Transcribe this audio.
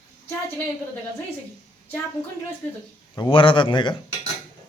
चहाची नवीन पद्धत आहे का जाई सगळी? चहा आपण कंटिन्युअस पितो की. उभं राहतात नाही का?